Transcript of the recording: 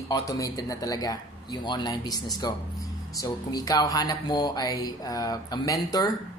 Automated na talaga yung online business ko. So kung ikaw hanap mo ay a mentor.